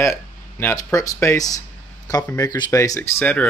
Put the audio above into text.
Now it's prep space, coffee maker space, etc.